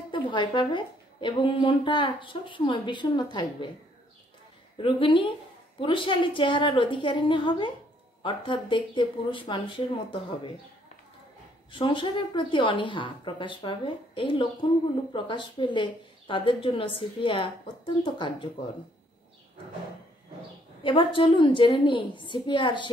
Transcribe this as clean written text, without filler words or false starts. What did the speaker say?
ভয় পাবে এবং মনটা সবসময় বিষণ্ণ থাকবে। রোগিণী পুরুষালী চেহারার অধিকারিণী হবে, অর্থাৎ দেখতে পুরুষ মানুষের মতো হবে। সংসারের প্রতি অনীহা প্রকাশ পাবে। এই লক্ষণগুলো প্রকাশ পেলে তাদের জন্য সিপিয়া অত্যন্ত কার্যকর। এবার চলুন জেনে নিই সিপিয়ার।